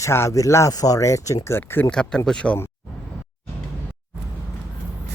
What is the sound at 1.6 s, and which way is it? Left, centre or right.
Speech, left.